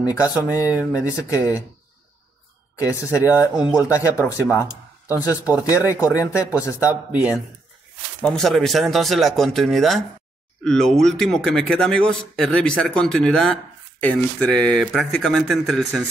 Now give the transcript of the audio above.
En mi caso a mí me dice que ese sería un voltaje aproximado. Entonces por tierra y corriente pues está bien. Vamos a revisar entonces la continuidad. Lo último que me queda, amigos, es revisar continuidad prácticamente entre el sensor.